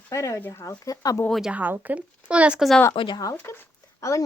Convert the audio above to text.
Переодягалки або одягалки. Вона сказала одягалки, але.